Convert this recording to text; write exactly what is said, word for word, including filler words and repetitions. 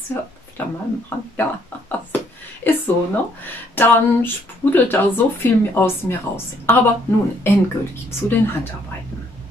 Ja öfter mal machen. Ja, ist so, ne? Dann sprudelt da so viel aus mir raus. Aber nun endgültig zu den Handarbeiten.